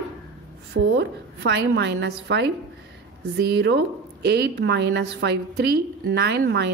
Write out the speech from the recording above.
4, 5 minus 5 0, 8 minus 5 3, 9 minus.